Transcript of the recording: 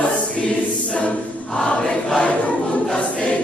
Das Kissen, habe Kleidung und das